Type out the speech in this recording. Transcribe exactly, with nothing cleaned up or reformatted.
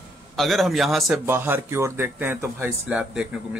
अगर हम यहाँ से बाहर की ओर देखते हैं तो भाई स्लैब देखने को मिल।